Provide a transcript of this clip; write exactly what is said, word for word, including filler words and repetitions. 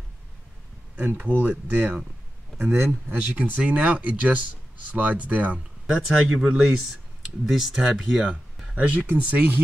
and pull it down. And then, as you can see now, it just slides down. That's how you release this tab here. As you can see here,